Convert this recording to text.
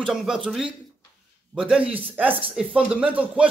Which I'm about to read, but then he asks a fundamental question.